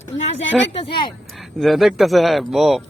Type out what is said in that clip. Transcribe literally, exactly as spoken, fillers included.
না, যে দেখতেছে। যে দেখতেছে, হ্যাঁ বক।